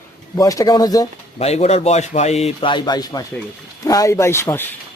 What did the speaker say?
বয়সটা কেমন হয়েছে? ভাই, গোটার বয়স ভাই প্রায় 22 মাস হয়ে গেছে। প্রায় 22 মাস।